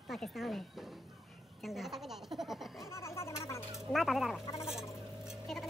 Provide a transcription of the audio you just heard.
पाकिस्तान है चलदा। मैं ताबेदार।